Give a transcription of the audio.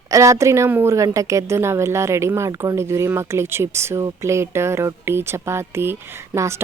ರಾತ್ರಿನ 3 ಗಂಟೆಗೆ ಎದ್ದು ನಾವೆಲ್ಲ ರೆಡಿ ಮಾಡ್ಕೊಂಡಿದ್ವಿ ರೀ. ಮಕ್ಳಿಗೆ ಚಿಪ್ಸು, ಪ್ಲೇಟ್, ರೊಟ್ಟಿ, ಚಪಾತಿ, ನಾಷ್ಟ.